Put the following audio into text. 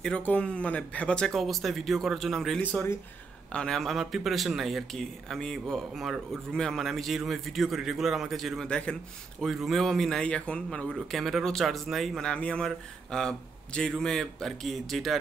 এরকম মানে ভেবাচাকা অবস্থায় ভিডিও করার জন্য আমি রিয়েলি সরি। মানে আমার প্রিপারেশন নাই আর কি। আমি আমার রুমে, মানে আমি যেই রুমে ভিডিও করি রেগুলার, আমাকে যে রুমে দেখেন ওই রুমেও আমি নাই এখন, মানে ওই ক্যামেরারও চার্জ নাই। মানে আমি আমার যেই রুমে আর কি যেটা।